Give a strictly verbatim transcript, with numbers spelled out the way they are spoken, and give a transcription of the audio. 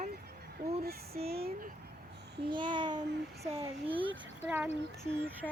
Ursyn, Niemcewicz, Franciszek.